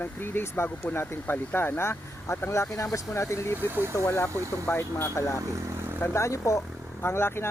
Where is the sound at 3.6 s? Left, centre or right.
Right.